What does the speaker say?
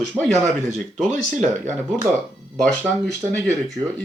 Yanabilecek. Dolayısıyla yani burada başlangıçta ne gerekiyor?